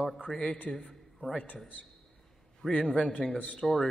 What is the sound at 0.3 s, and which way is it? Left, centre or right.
Speech, centre.